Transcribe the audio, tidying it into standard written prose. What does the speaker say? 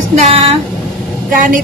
Na ganito.